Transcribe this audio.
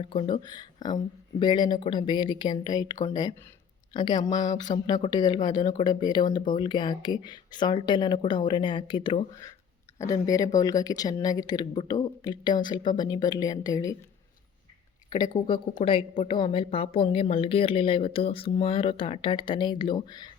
ಮಾಡಿಕೊಂಡು ಬೇಳೆನೂ ಕೂಡ ಬೇಯೋದಕ್ಕೆ ಅಂತ ಇಟ್ಕೊಂಡೆ. ಹಾಗೆ ಅಮ್ಮ ಸಂಪಣ ಕೊಟ್ಟಿದ್ದಾರಲ್ವ, ಅದನ್ನು ಕೂಡ ಬೇರೆ ಒಂದು ಬೌಲ್ಗೆ ಹಾಕಿ, ಸಾಲ್ಟ್ ಎಲ್ಲನೂ ಕೂಡ ಅವರೇ ಹಾಕಿದ್ರು. ಅದನ್ನು ಬೇರೆ ಬೌಲ್ಗೆ ಹಾಕಿ ಚೆನ್ನಾಗಿ ತಿರುಗ್ಬಿಟ್ಟು ಇಟ್ಟೆ, ಒಂದು ಸ್ವಲ್ಪ ಬನ್ನಿ ಬರಲಿ ಅಂತೇಳಿ. ಈ ಕಡೆ ಕೂಗಕ್ಕೂ ಕೂಡ ಇಟ್ಬಿಟ್ಟು ಆಮೇಲೆ ಪಾಪು ಹಂಗೆ ಮಲಗೇ ಇರಲಿಲ್ಲ ಇವತ್ತು, ಸುಮಾರು ಹೊತ್ತು ಆಟ ಆಡ್ತಾನೇ ಇದ್ಲು.